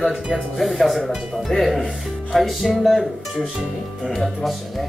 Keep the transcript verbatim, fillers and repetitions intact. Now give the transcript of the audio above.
やつも全部キャンセルになっちゃったんで、うん、配信ライブ中心にやってましたよね。